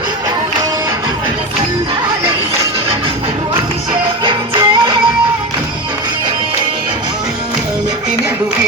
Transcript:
(no speech)